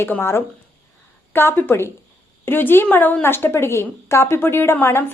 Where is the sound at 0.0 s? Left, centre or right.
Left.